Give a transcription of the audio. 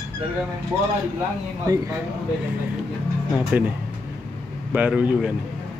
Dari main bola dibilangin, udah jangan lanjutin. Apa ini? Baru juga nih.